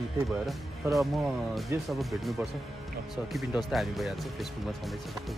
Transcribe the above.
त्यही भएर। तर म जेस अब भेट्नुपर्छ। So keep in touch त हामी भइहाल्छ, फेसबुकमा छँदैछ सबै।